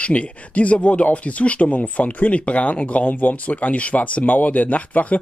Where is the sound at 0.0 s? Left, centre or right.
Left.